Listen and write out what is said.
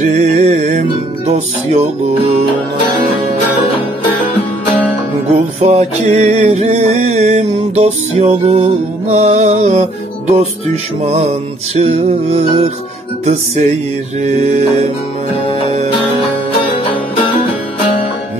Dost yoluna. Kul fakirim dost yoluna, dost düşman çıktı seyrime.